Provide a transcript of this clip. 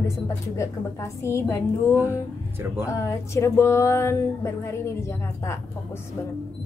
Udah sempat juga ke Bekasi, Bandung, Cirebon. Cirebon, baru hari ini di Jakarta, fokus banget.